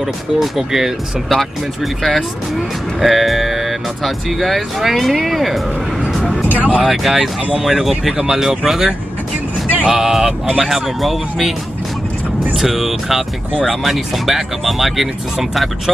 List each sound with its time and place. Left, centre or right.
0.0 s speech: centre
1.3 s speech: centre
6.5 s speech: right
6.8 s speech: centre
10.6 s speech: centre
12.5 s speech: centre